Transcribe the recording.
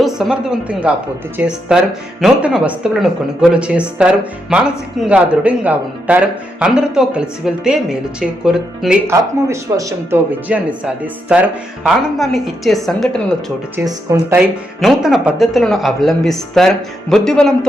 సమర్థవంతంగా పూర్తి చేస్తారు. నూతన వస్తువులను కొనుగోలు చేస్తారు. మానసికంగా దృఢంగా ఉంటారు. అందరితో కలిసి వెళ్తే మేలు చేకూరుతుంది. ఆత్మవిశ్వాసంతో విజయాన్ని సాధిస్తారు. ఆనందాన్ని ఇచ్చే సంఘటనలు చోటు చేసుకుంటాయి. నూతన పద్ధతులను అవలంబిస్తారు. బుద్ధిబలంతో.